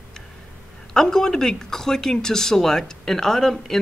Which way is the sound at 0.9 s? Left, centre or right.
Centre.